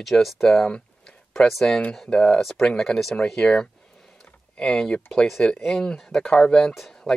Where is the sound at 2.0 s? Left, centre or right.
Centre.